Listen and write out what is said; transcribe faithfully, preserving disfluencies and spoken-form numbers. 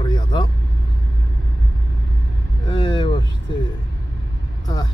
الرياضة. ايوا شتي. آه.